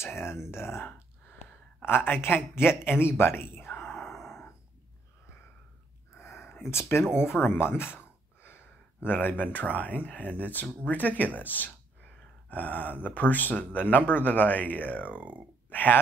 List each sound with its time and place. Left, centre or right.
0.0 s speech: left
3.9 s a sound: centre
6.1 s a sound: left
6.7 s speech: left
15.1 s speech: right
15.7 s speech: left